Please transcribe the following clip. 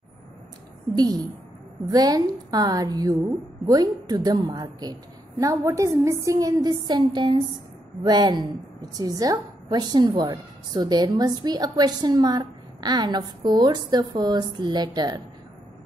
D. When are you going to the market? Now what is missing in this sentence? When, which is a question word. So there must be a question mark and of course the first letter.